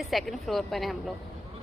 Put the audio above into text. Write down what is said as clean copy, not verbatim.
Second floor पर हैं हम लोग।